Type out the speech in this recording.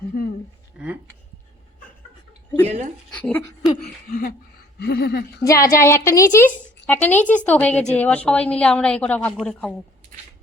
হ্যাঁ, কি হলো? যা যা, একটা নিয়েছিস, একটা নিয়েছিস তো হয়ে গেছে। এবার সবাই মিলে আমরা এ কটা ভাগ করে খাবো।